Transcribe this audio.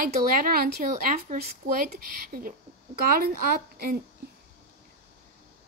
The ladder until after Squid had gotten up and.